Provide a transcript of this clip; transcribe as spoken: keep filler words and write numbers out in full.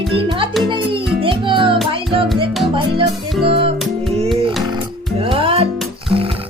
लेकिन हाथी नहीं। देखो भाई लोग, देखो भाई लोग, देखो। ए, चल।